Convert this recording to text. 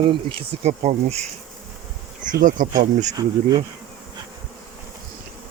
İkisi kapanmış. Şu da kapanmış gibi duruyor.